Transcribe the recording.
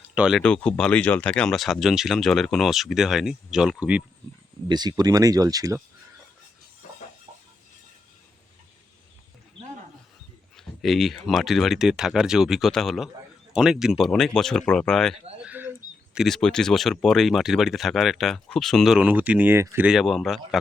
টয়লেটেও খুব ভালোই জল থাকে। আমরা 7 জন ছিলাম, জলের কোনো অসুবিধে হয়নি, জল খুবই বেশি পরিমাণেই জল ছিল। এই মাটির বাড়িতে থাকার যে অভিজ্ঞতা হলো, অনেক দিন পর, অনেক বছর পর, প্রায় 30-35 বছর পর এই মাটির বাড়িতে থাকার একটা খুব সুন্দর অনুভূতি নিয়ে ফিরে যাব আমরা।